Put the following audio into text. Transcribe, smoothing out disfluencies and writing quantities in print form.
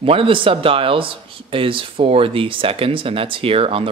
One of the subdials is for the seconds, and that's here on the